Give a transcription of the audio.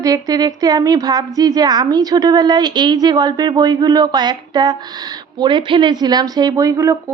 দেখতে দেখতে আমি ভাবছি যে আমি ছোটোবেলায় এই যে গল্পের বইগুলো কয়েকটা পড়ে ফেলেছিলাম, সেই বইগুলো।